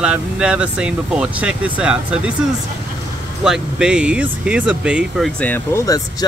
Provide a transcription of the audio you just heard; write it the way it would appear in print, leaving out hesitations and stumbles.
I've never seen before. Check this out. So this is like bees. Here's a bee, for example, that's